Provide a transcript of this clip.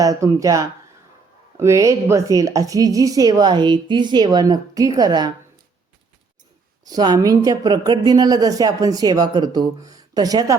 तुमच्या वेळेत बसेल अशी जी सेवा आहे ती सेवा नक्की करा. स्वामींच्या प्रकट दिनाला जसे आपण सेवा करतो तशाच.